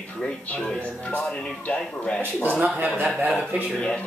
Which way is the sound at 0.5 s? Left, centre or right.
Left.